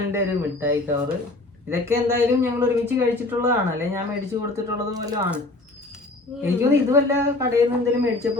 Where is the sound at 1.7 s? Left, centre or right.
Centre.